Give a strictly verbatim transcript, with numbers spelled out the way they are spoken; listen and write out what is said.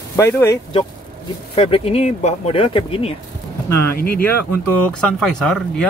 By the way, jok di fabric ini modelnya kayak begini ya. Nah, ini dia untuk sun visor, dia.